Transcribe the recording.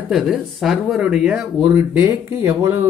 அடுத்தது சர்வருடைய ஒரு டேக்கு எவ்வளவு